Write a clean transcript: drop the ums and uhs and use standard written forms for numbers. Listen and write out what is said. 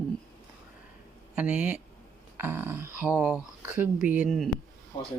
อันนี้ฮอเครื่องบิน ฮอ